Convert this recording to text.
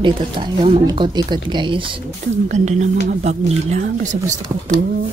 Dito tayo mag-ikot-ikot, guys. Ito, ang ganda ng mga bag nila. Gusto-gusto ko to.